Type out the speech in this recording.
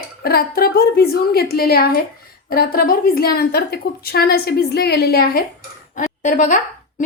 रात्रभर भिजवून घेतलेले आहेत. रात्रभर भिजल्यानंतर ते खूप छान असे भिजले गेलेले आहेत. तर बघा.